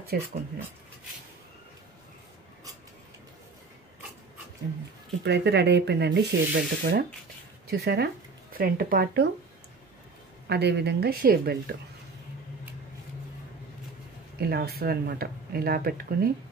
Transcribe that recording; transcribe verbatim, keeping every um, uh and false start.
చేసుకుంటున్నాం. ఇప్పుడైతే రెడీ అయిపోయిందండి షేప్ బెల్ట్ కూడా. చూసారా, ఫ్రంట్ పార్టు అదేవిధంగా షేప్ బెల్ట్ ఇలా వస్తుంది అనమాట. ఇలా పెట్టుకుని.